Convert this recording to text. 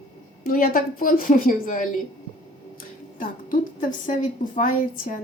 Ну, я так планую взагалі. Так, тут це все відбувається.